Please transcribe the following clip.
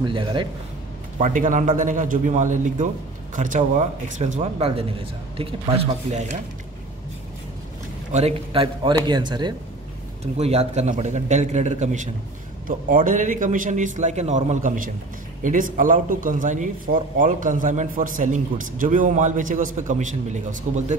मिल जाएगा, right. Party का नाम डाल देने का, जो भी माल है लिख दो, खर्चा हुआ, एक्सपेंस हुआ, डाल देने का ऐसा, ठीक है। 5 मार्क के लिए आएगा। और एक टाइप और एक आंसर है, तुमको याद करना पड़ेगा, del creditor commission. तो ordinary commission is like a normal commission, it is allowed to consignee for all consignment for selling goods. जो भी वो माल बेचेगा उस पर कमीशन मिलेगा, उसको बोलते हैं।